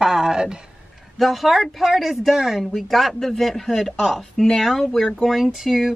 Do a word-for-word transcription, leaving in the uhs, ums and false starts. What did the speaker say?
The hard part is done. We got the vent hood off. Now we're going to